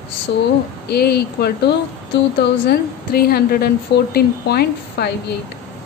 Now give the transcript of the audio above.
So A equal to 2314.58.